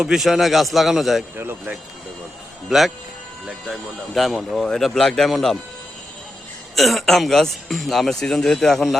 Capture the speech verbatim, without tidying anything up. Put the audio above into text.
বিষয় না, গাছ লাগানো যায়। এটা হলো black diamond. Black black diamond. Diamond, ও এটা ব্ল্যাক ডায়মন্ড আম। আম গাছ, আমের সিজন যেহেতু এখন না।